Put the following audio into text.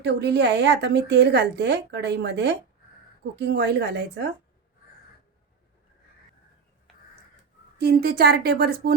ठेवलेली आहे. आता मी तेल घालते कढईमध्ये, कुकिंग ऑइल घालायचं. 3 ते 4 टेबलस्पून.